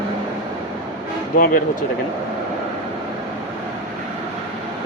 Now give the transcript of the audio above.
ধোঁয়া বের হচ্ছে দেখেন।